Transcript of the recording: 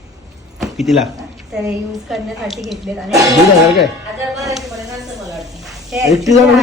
कितीला? तर हे यूज करण्यासाठी घेतलेत आणि 1,500 काय? 1000-1200 पर्यंत असेल मला वाटतं. हे एकटी जाऊन.